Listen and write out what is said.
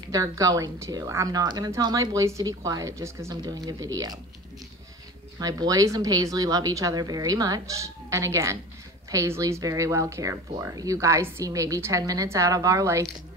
They're going to. I'm not going to tell my boys to be quiet just because I'm doing a video. My boys and Paislee love each other very much. And again, Paisley's very well cared for. You guys see maybe 10 minutes out of our life.